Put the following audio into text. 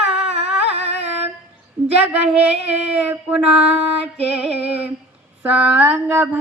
जग हे कुणाचे सांग.